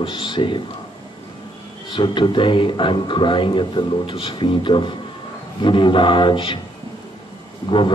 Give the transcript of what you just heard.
Seva. So today I'm crying at the lotus feet of Giriraj.